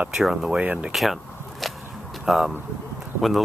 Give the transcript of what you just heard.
Up here on the way into Kent. When the